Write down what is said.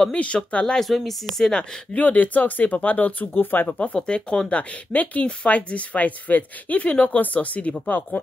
Me shocktalize when me see say na Leo dey talk say Papa don too go fight, Papa for first come down, make him fight this fight first. If he no come succeed, the Papa will come.